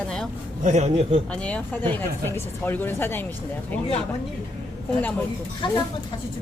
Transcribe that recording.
아니, 아니요. 아니에요? 사장님 같이 생기셔서 얼굴은 사장님이신데요. 백미밥. 콩나물국.